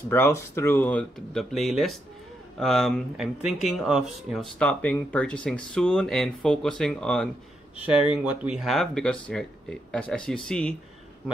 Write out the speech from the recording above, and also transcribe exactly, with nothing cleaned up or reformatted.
Browse through the playlist. Um, I'm thinking of you know stopping purchasing soon and focusing on sharing what we have because you know, as, as you see,